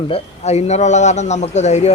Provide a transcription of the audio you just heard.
ആ ഇന്നറുള്ള കാരണം നമുക്ക് ധൈര്യം.